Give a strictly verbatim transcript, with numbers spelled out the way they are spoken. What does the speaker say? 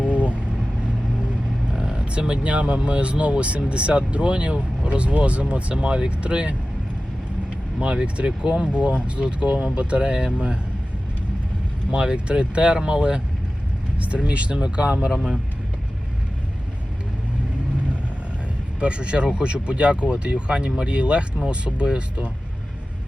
Е, Цими днями ми знову сімдесят дронів розвозимо. Це Mavic три, Mavic три Combo з додатковими батареями, Mavic три Термали з термічними камерами. Е, В першу чергу хочу подякувати Юхані Марії Лехтме особисто.